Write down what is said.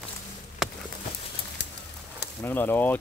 Nang lo.